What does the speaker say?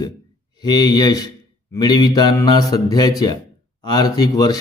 हे यश मिळविताना सध्याच्या आर्थिक वर्षात.